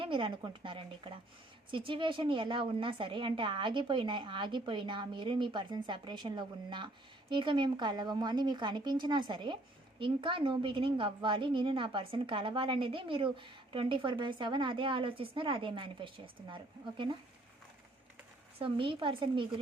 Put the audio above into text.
మీరు అనుకుంటున్నారండి. ఇక్కడ సిచ్యువేషన్ ఎలా ఉన్నా సరే, అంటే ఆగిపోయినా మీరు మీ పర్సన్ సపరేషన్లో ఉన్నా, ఇక మేము కలవము అని మీకు అనిపించినా సరే, ఇంకా న్యూ బిగినింగ్ అవ్వాలి, నేను నా పర్సన్ కలవాలనేది మీరు 24/7 అదే ఆలోచిస్తున్నారు, అదే మేనిఫెస్ట్ చేస్తున్నారు. ఓకేనా? సో మీ పర్సన్ మీ గురించి.